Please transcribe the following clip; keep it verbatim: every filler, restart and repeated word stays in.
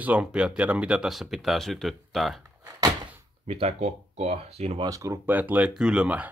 Isompia, tiedä mitä tässä pitää sytyttää. Mitä kokkoa siinä vaiheessa, kun rupeaa tulee kylmä.